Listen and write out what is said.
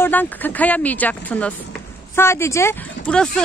Oradan kayamayacaktınız. Sadece burası.